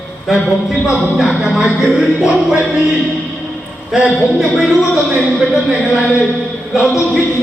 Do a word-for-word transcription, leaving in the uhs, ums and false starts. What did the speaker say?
แต่ผมคิดว่าผมอยากจะมายืนบนเวที แต่ผมยังไม่รู้ว่าตำแหน่งเป็นตำแหน่งอะไรเลย เราต้องคิดอย่าง